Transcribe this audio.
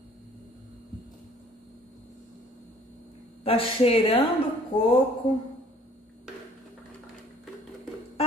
Tá cheirando coco.